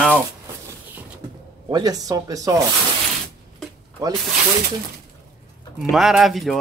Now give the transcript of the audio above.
Olha só, pessoal. Olha que coisa maravilhosa.